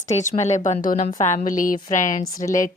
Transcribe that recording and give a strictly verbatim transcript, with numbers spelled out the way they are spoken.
Stage ಮೇಲೆ ಬಂದು ನಮ್ಮ family, friends, relative.